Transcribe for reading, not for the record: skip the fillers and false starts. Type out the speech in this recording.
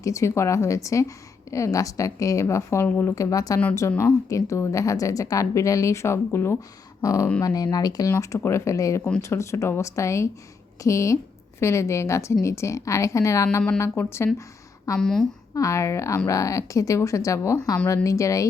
কিছুই করা হয়েছে গাছটাকে বা ফলগুলোকে বাঁচানোর জন্য, কিন্তু দেখা যায় যে কাঠবিড়ালি সবগুলো মানে নারিকেল নষ্ট করে ফেলে, এরকম ছোট ছোট অবস্থায় খেয়ে ফেলে দেয় গাছের নিচে। আর এখানে রান্না বান্না করছেন আম্মু, আর আমরা খেতে বসে যাব। আমরা নিজেরাই।